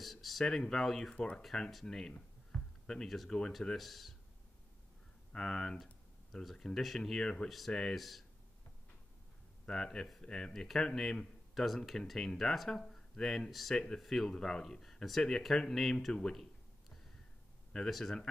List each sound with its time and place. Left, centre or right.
0.0 s speech: centre
1.1 s speech: left
1.4 s speech: centre
2.5 s a sound: left
2.9 s speech: centre
5.3 s speech: centre
9.7 s speech: centre
17.8 s speech: centre